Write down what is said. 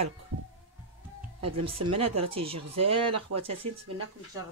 هاد المسمن هذا راه تيجي غزال اخواتاتي، نتمنىكم تجربوا.